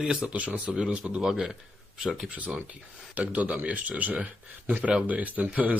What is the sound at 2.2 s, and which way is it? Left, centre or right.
Speech, right.